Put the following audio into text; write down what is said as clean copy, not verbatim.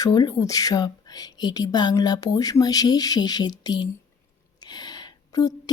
উৎসব। এটি বাংলা পৌষ মাসের শেষের দিন। প্রত্যেক।